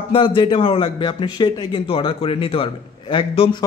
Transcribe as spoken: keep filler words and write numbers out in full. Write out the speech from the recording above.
আপনার যেটা ভালো লাগবে আপনি সেটাই কিন্তু অর্ডার করে নিতে পারবেন একদম।